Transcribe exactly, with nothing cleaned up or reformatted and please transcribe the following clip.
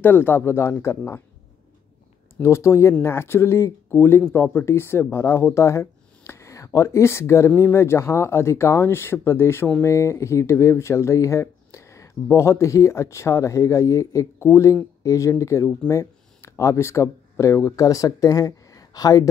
शीतलता प्रदान करना। दोस्तों ये naturally cooling properties से भरा होता है और इस गर्मी में जहां अधिकांश प्रदेशों में हीट वेव चल रही है, बहुत ही अच्छा रहेगा ये एक कूलिंग एजेंट के रूप में आप इसका प्रयोग कर सकते हैं। हाइड्रा।